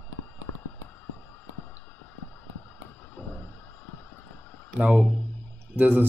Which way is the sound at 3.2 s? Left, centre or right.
Left.